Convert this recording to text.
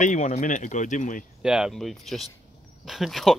B one a minute ago, didn't we? Yeah, and we've just got.